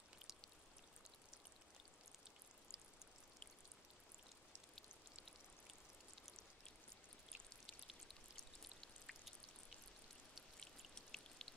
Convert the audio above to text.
(no speech)